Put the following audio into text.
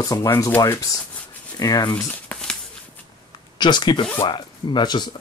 Some lens wipes and just keep it flat. That's just,